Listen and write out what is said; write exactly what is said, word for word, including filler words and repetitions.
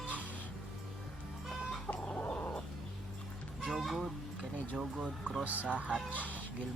Jogod kani Jogod cross sa Hatch.